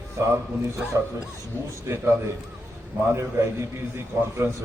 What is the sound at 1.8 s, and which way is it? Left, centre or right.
Speech, right.